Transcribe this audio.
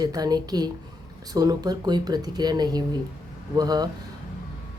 जताने की सोनू पर कोई प्रतिक्रिया नहीं हुई। वह।